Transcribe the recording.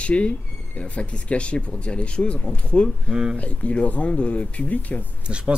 Enfin qui se cachaient pour dire les choses entre eux, ils le rendent public. Je pense.